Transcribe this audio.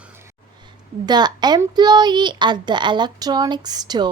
The employee at the electronics store.